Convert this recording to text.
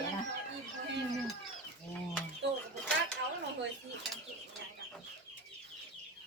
โตกับตักเอาเราเคยสิน้ำกินอย่างกัน